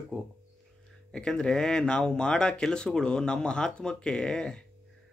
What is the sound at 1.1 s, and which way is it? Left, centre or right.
Speech, centre.